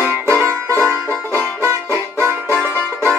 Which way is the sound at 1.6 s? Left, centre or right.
Right.